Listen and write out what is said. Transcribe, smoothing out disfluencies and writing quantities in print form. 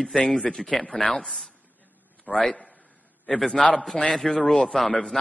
Things that you can't pronounce, right? If it's not a plant, here's a rule of thumb. If it's not